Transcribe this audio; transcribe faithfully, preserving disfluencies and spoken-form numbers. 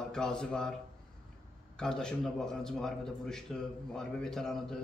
Qazi var. Qardaşım da bu axırıncı müharibədə vuruşdu, müharibə veteranıdır.